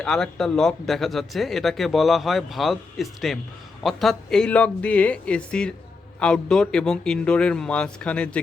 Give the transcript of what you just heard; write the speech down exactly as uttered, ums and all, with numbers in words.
আর একটা লক দেখা যাচ্ছে, এটাকে বলা হয় ভালভ স্টেম। অর্থাৎ এই লক দিয়ে এসির আউটডোর এবং ইনডোরের মাঝখানে যে।